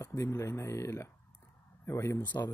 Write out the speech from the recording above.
تقديم العناية لها وهي مصابة.